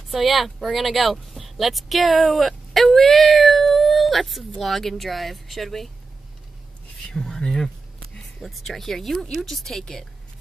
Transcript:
So yeah, we're gonna go. Let's go. Let's vlog and drive, should we? If you want to. Let's try. Here, you just take it.